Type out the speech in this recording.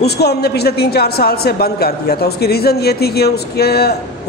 उसको हमने पिछले 3-4 साल से बंद कर दिया था। उसकी रीज़न ये थी कि उसके